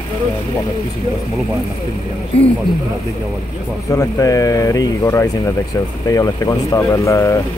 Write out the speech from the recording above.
Luba peab küsima, kas ma luban ennast filmida, mis luba tuleb ligi avalikus kohas. Te olete riigikorra esindajad, eks ju? Teie olete konstaabel.